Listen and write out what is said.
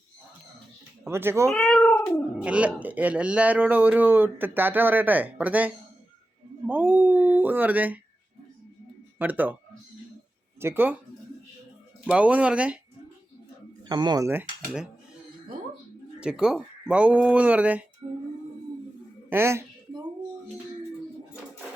അപ്പോൾ ചെക്കു, എല്ലാവരോടും ഒരു ടാറ്റ പറയട്ടെ. പറഞ്ഞേ, ബൗ എന്ന് പറഞ്ഞേ. മടുത്തോ ചെക്കു? ബൗ എന്ന് പറഞ്ഞേ. അമ്മ വന്നേ. അതെ, ചെക്കു ബൗ എന്ന് പറഞ്ഞേ. ഏ.